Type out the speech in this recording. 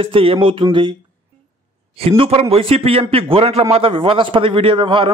చేస్తే ఏమవుతుంది? Hindupuram YCP MP Gorantla Madhav వివాదాస్పద వీడియో వ్యవహారం.